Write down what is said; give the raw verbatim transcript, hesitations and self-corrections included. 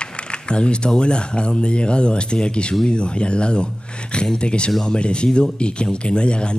¿Has visto, abuela, a dónde he llegado? Estoy aquí subido y al lado. Gente que se lo ha merecido y que aunque no haya ganado.